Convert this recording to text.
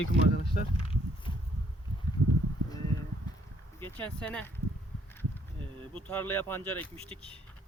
Arkadaşlar. Geçen sene bu tarlaya pancar ekmiştik.